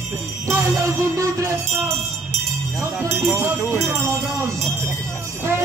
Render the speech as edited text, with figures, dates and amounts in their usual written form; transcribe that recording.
Băi, i-am vândut drept azi și-am plătit factura la gaz.